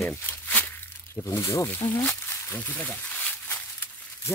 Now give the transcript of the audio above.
Tem formiga de novo? Uhum. Vem aqui pra cá.